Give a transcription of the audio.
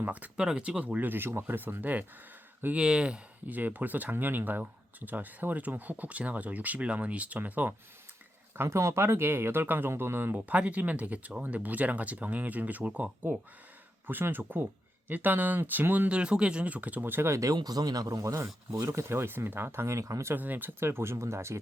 막 특별하게 찍어서 올려주시고 막 그랬었는데 그게 이제 벌써 작년인가요? 진짜 세월이 좀 훅훅 지나가죠. 60일 남은 이 시점에서 강평어 빠르게 8강 정도는 뭐 8일이면 되겠죠. 근데 무제랑 같이 병행해 주는 게 좋을 것 같고 보시면 좋고, 일단은 지문들 소개해 주는 게 좋겠죠. 뭐 제가 내용 구성이나 그런 거는 뭐 이렇게 되어 있습니다. 당연히 강민철 선생님 책들 보신 분들 아시겠지만.